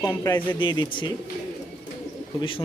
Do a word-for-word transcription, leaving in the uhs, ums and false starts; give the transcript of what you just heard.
কম প্রাইসে দিয়ে দিচ্ছি, খুবই সুন্দর।